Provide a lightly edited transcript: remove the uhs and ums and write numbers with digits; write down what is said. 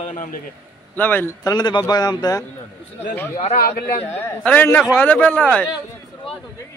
नाम लेके। ला भाई चलने दे बाबा का नाम ते। अरे इन्हें खुआ दे पहला।